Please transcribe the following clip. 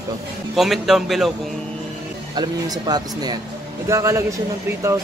Comment down below kung alam niyo yung sapatos na yan. Nagkakalaga siya ng 3,000.